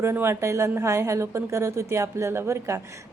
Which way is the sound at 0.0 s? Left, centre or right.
Right.